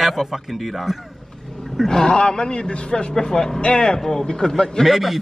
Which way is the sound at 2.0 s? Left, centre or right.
Left.